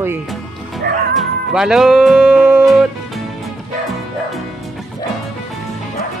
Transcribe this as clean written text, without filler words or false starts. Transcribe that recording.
Balot.